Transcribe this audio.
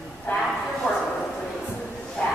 Back your workbook, please. Back.